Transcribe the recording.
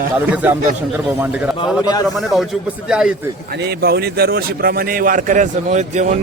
तालुक्याचे आमदार शंकर भाऊ मांडेकर, प्रमाणे भाऊची उपस्थिती आहे इथे. आणि भाऊनी दरवर्षीप्रमाणे वारकऱ्यांसमोर जेवण.